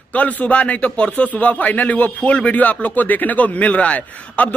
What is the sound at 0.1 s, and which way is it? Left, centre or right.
A man's voice, left.